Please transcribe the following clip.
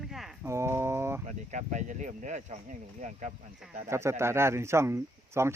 ค่ะ อ๋อ วันนี้กลับไปอย่าลืมเด้อช่องแห่งหนุ่งเรื่องกับอันสตาร์ กับสตาร์ด้าถึงช่องสอง